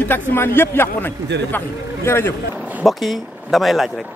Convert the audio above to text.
Taximaan yëpp yàqu nañ ci pax yi. Jërëjëf. Mbokk yi, damay laaj rek.